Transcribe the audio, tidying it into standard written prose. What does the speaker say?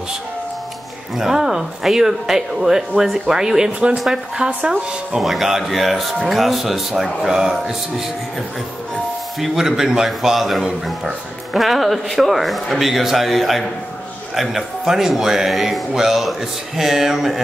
No. Oh, are you influenced by Picasso? Oh my God, yes. Picasso is like, if he would have been my father, it would have been perfect. Oh, sure. Because I, in a funny way, well, it's him.